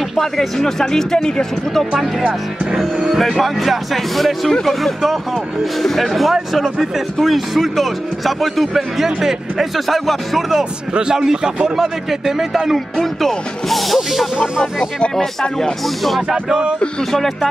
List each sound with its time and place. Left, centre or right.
0.1 s speech: centre
3.2 s speech: centre
6.3 s speech: centre
10.6 s speech: right
12.1 s speech: centre
13.0 s speech: centre
16.0 s speech: centre
17.1 s speech: centre